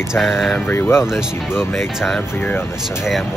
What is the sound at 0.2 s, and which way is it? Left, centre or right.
Speech, centre.